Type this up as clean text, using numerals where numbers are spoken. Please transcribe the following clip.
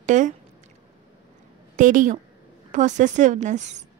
தெரியும், பொசசிவ்னஸ்.